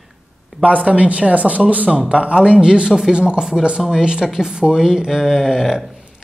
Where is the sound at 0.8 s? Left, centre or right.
Right; by 5.8 s centre.